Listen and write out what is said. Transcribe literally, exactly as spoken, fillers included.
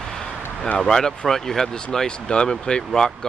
Uh, right up front you have this nice diamond plate rock garden.